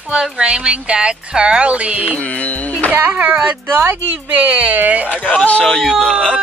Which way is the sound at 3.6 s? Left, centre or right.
Right.